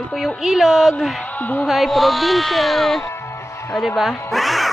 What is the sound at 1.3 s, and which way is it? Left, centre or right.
Speech, left.